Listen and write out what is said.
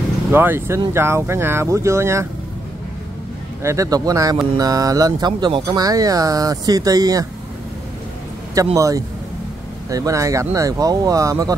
Rồi xin chào cả nhà buổi trưa nha. Đây, tiếp tục bữa nay mình lên sóng cho một cái máy City nha, 110. Thì bữa nay rảnh này phố mới có.